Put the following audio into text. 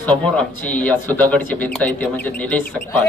समोर आमची या सुधागडची भिंत आहे, ते म्हणजे निलेश सकपाळ.